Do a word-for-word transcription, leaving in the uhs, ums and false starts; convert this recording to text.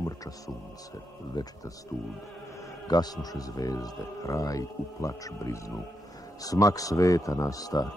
Umrča sunce, večita stud, gasnuše zvezde, raj u plač briznu, smak sveta nasta.